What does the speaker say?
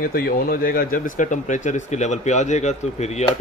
तो ये ऑन हो जाएगा। जब इसका टेम्परेचर इसके लेवल पे आ जाएगा तो फिर ये ऑटो।